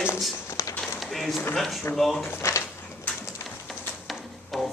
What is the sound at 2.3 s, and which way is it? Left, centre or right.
Speech, left.